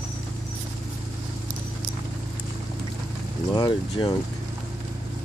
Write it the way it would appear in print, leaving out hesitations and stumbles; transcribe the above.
A lot of junk.